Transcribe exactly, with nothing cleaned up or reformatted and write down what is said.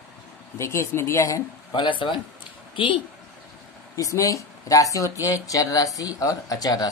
देखिए इसमें दिया है पहला सवाल कि इसमें राशि होती है चर राशि और अचर राशि।